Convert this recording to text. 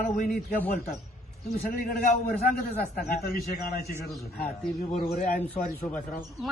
वहिनी इतक्या बोलतात, तुम्ही सगळीकडे गावभर सांगतच असता का? इथं विषय काढायची गरज होती. हा, ते बी बरोबर आहे. I am sorry Subhashrao.